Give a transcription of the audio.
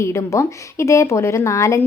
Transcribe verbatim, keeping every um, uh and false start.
ഇടുമ്പം ഇതേപോലെ ഒരു നാലഞ്ച്.